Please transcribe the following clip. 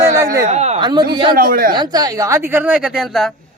लागले आणि मग यांचा अधिकार नाही का त्यांचा?